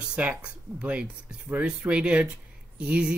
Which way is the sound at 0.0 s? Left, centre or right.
Centre.